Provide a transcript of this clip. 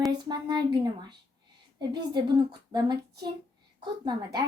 Öğretmenler Günü var. Ve biz de bunu kutlamak için kodlama.